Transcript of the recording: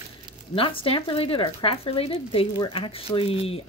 Not stamp related or craft related. They were actually